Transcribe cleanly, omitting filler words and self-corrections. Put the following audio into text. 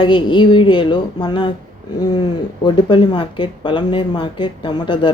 అలాగే ఈ వీడియోలో మన వడ్డిపల్లి మార్కెట్, పలమనేర్ మార్కెట్ టమాటా ధర.